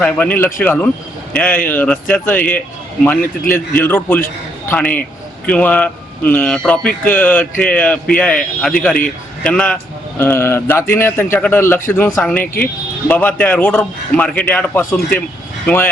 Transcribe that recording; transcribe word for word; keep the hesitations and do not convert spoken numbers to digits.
साहेबांनी लक्ष घालून या रस्त्याचं हे मान्य तिथले Jail Road police Thane किंवा ट्रॉफिकचे पी I अधिकारी त्यांना अ, जातीने त्यांच्याकडं लक्ष देऊन सांगणे की बाबा त्या रोड मार्केट यार्डपासून ते किंवा.